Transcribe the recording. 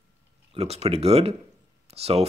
Looks pretty good so